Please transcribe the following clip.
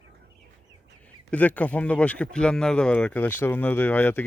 Bir de kafamda başka planlar da var arkadaşlar. Onları da hayata